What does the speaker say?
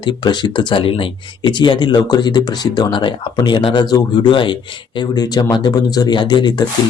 प्रसिद्ध झालेली नाही. याची यादी लवकरच इथे प्रसिद्ध होणार आहे. आपण येणारा जो व्हिडिओ आहे, या व्हिडिओच्या माध्यमातून जर यादी आली तर ती.